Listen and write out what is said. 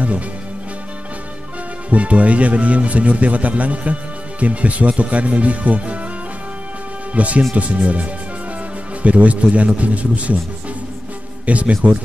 Junto a ella venía un señor de bata blanca que empezó a tocarme y dijo: "Lo siento, señora, pero esto ya no tiene solución. Es mejor